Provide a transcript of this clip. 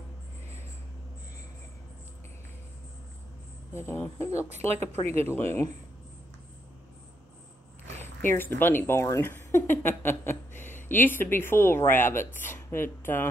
But it looks like a pretty good loom. Here's the bunny barn. Used to be full of rabbits, but